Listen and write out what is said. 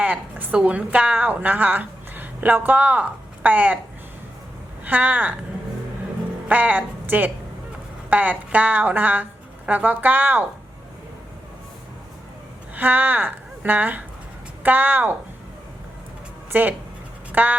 809 นะคะ แล้วก็ 8 5 8 7 8 9 นะคะ แล้วก็ 9 5 นะ 9 7 9